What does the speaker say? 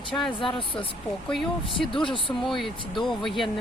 Зараз спокою. Всі дуже сумують до воєнних.